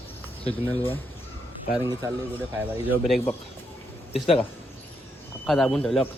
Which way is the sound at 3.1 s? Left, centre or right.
Centre.